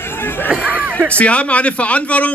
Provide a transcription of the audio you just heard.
Sie haben eine Verantwortung.